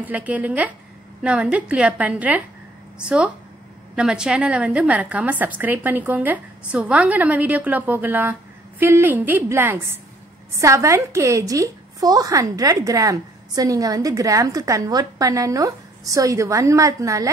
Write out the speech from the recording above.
கேளுங்க, நான் வந்து கிளியர் பண்றேன். ஸோ நம்ம சேனலை வந்து மறக்காம சப்ஸ்கிரைப் பண்ணிக்கோங்க. ஸோ வாங்க நம்ம வீடியோக்குள்ள போகலாம். Fill in the blanks. 7 kg 400 gram. So நீங்க வந்து கிராம்க்கு கன்வெர்ட் பண்ணணும். ஸோ இது 1 மார்க்னால.